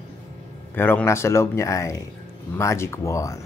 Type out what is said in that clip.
Pero ang nasa loob niya ay magic wall.